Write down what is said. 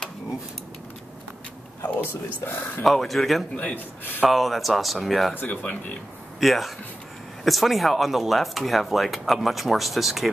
Move. How awesome is that? Oh, wait, do it again? Nice. Oh, that's awesome, yeah. It's like a fun game. Yeah. It's funny how on the left we have like a much more sophisticated